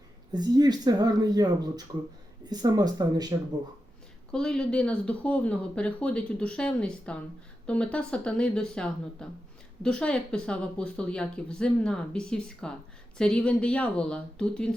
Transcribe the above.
З'їж це гарне яблучко і сама станеш як Бог. Коли людина з духовного переходить у душевний стан, то мета сатани досягнута. Душа, як писав апостол Яків, земна, бісівська. Це рівень диявола, тут він.